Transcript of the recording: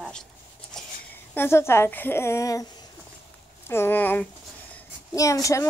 No to tak. Nie wiem czemu.